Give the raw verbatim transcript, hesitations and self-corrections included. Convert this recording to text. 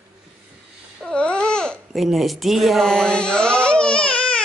Buenos dias.